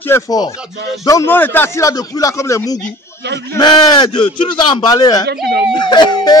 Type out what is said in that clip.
Tu es fort. Donc nous on était assis là depuis là comme les mougous. Merde, tu nous as emballés, hein.